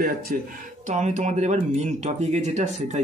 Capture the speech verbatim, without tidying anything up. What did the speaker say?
যাচ্ছে। তো আমি তোমাদের এবার মেন টপিকে যেটা সেটাই।